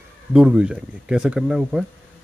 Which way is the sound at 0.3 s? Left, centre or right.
Centre.